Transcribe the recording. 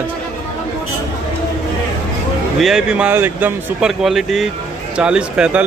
VIP માલ, એકદમ super quality, 40-45.